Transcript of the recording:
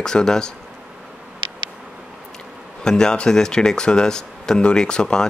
110, Punjab suggested 110, tandoori 105।